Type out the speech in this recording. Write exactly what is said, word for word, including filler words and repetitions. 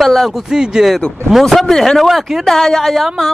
Jubbaland ku sii jeedo. Muuse Biixina waa kii dhahaya ayaamaha.